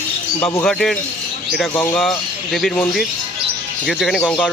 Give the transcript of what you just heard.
বাবুঘাটের এটা গঙ্গা দেবীর মন্দির, যেহেতু এখানে গঙ্গা।